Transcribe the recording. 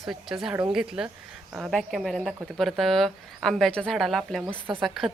स्वच्छ झाडून घेतलं. बॅक कॅमेऱ्याने दाखवते परत. आंब्याच्या झाडाला आपल्या मस्त असा खत.